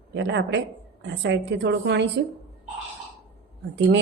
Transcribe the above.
પહેલાં આપણે આ સાઈડથી થોડુંક વણીશું ધીમે.